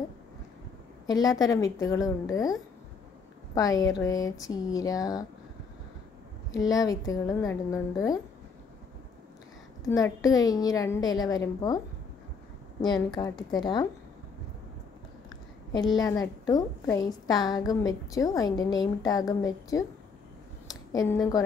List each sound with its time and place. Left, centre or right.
1.0 s a woman's voice: centre
3.5 s a woman's voice: centre
6.5 s a woman's voice: centre
9.8 s a woman's voice: centre
12.8 s a woman's voice: centre
16.0 s a woman's voice: centre
20.9 s a woman's voice: centre